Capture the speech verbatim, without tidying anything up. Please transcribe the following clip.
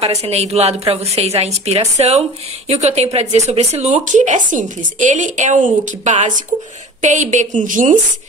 Aparecendo aí do lado pra vocês a inspiração. E o que eu tenho pra dizer sobre esse look é simples. Ele é um look básico, P e B com jeans.